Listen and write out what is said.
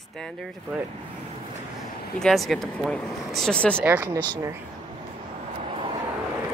Standard, but you guys get the point. It's just this air conditioner.